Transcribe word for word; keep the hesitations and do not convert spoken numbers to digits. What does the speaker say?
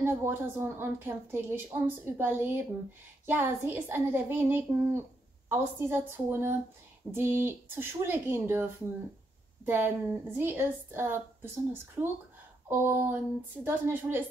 In der Waterzone und kämpft täglich ums Überleben. Ja, sie ist eine der wenigen aus dieser Zone, die zur Schule gehen dürfen, denn sie ist äh, besonders klug und dort in der Schule ist